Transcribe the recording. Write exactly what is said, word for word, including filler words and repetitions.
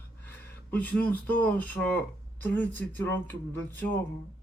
Почну з того, що тридцять років до цього.